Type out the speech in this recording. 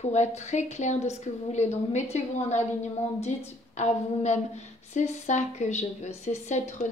Pour être très clair de ce que vous voulez. Donc mettez-vous en alignement, dites à vous-même, c'est ça que je veux, c'est cette